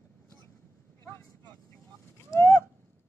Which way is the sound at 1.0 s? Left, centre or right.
Left.